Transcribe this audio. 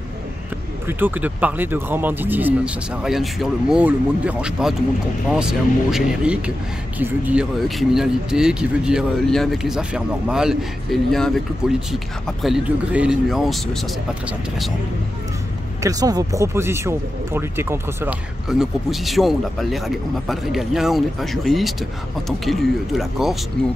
Plutôt que de parler de grand banditisme. Oui, ça sert à rien de fuir le mot, le mot ne dérange pas, tout le monde comprend, c'est un mot générique qui veut dire criminalité, qui veut dire lien avec les affaires normales et lien avec le politique. Après les degrés, les nuances, ça c'est pas très intéressant. Quelles sont vos propositions pour lutter contre cela ? Nos propositions, on n'a pas le régalien, on n'est pas juriste. En tant qu'élu de la Corse, nous on